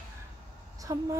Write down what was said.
3만.